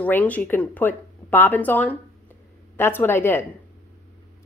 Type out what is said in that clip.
Rings you can put bobbins on. That's what I did.